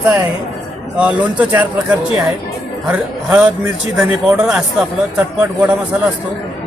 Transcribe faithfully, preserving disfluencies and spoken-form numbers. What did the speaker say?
आहे. अ, लोणचं चार प्रकारची आहे. हर हळद, मिरची, धने पावडर असतं आपलं, चटपट गोडा मसाला असतो.